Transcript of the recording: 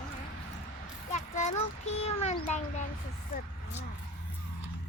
อยากเจอลูกที่มันแดงๆสุดๆนะ